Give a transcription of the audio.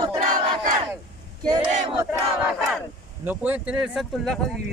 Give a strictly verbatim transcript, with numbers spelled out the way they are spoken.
Trabajar, queremos trabajar. No pueden tener el Salto en Laja dividido.